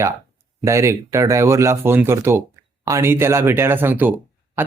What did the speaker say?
Direct त्या ड्रायव्हरला phone करतो आणि त्याला भेटायला सांगतो.